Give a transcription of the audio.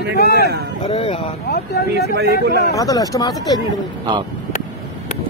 अरे यार इसके बाद एक और लगा। हाँ तो लास्ट मार सकते हैं 1 मिनट में। हाँ।